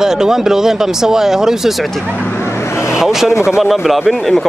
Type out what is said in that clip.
Dhawaan bilowdeenba mise waa horey u soo socotay? Hawshan iminka maanaan bilaabin iminka.